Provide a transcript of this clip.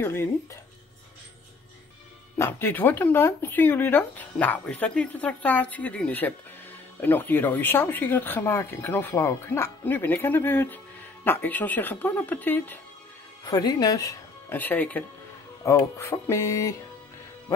Jullie niet? Nou, dit wordt hem dan. Zien jullie dat? Nou, is dat niet de tractatie? Rinus heeft nog die rode saus hier gemaakt en knoflook. Nou, nu ben ik aan de beurt. Nou, ik zou zeggen bon appetit. Voor Rinus en zeker ook voor mij.